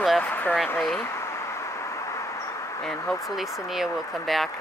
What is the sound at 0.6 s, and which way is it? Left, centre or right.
Speech, centre.